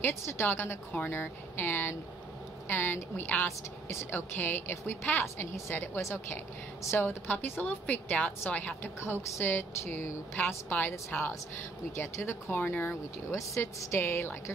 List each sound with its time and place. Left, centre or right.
0.0 s a woman's voice: left